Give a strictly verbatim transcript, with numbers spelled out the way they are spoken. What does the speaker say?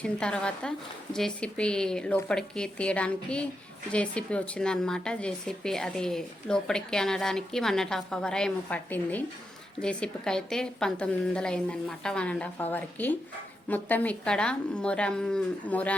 వచ్చిన తర్వాత జేసీబీ లోపలికి తీయడానికి జేసీబీ వచ్చిందనమాట. జేసీబీ అది లోపలికి అనడానికి one and half hour ఏమో పట్టింది. జేసీబీకి అయితే పంతొమ్మిది వందలు అయిందనమాట one and half అవర్కి. మొత్తం ఇక్కడ మొరం మొర.